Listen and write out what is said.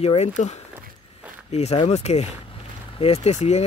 Evento y sabemos que este, si bien